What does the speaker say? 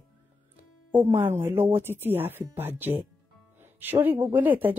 Ó máa ràn ẹ́ lọ́wọ́ títí àá fi bàjẹ́. Sórí gbogbo ilé ìtẹ́jọ́.